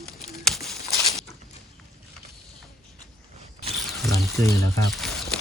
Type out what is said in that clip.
หลันเกยแล้วครับ